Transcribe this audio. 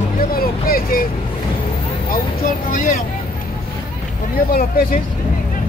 Lleva los peces a un chol, caballero. Comida para los peces.